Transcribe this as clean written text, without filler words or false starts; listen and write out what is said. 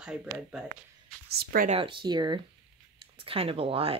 Hybrid, but spread out here, it's kind of a lot.